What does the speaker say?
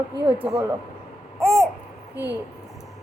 কি হয়েছে বলো? কি?